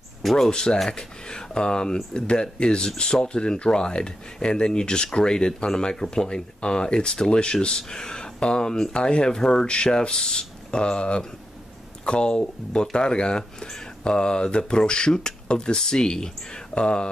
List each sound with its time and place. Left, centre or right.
0.2 s speech: centre
0.5 s speech: left